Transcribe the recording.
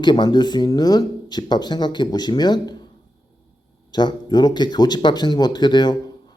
이렇게 만들 수 있는 집합 생각해 보시면, 자, 요렇게 교집합 생기면 어떻게 돼요?